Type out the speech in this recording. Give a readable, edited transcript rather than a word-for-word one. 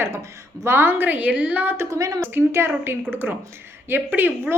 இருக்கும். வாங்குற எல்லாத்துக்குமே நம்ம skin care routine கொடுக்குறோம். எப்படி இவ்வளோ